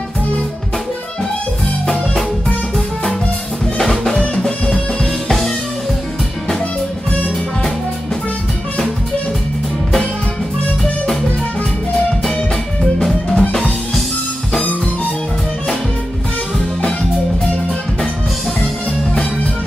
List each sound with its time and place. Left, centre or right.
3.8 s music: centre
13.4 s music: left